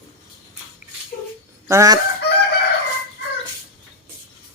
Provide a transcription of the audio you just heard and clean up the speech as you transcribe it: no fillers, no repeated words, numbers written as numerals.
รหัส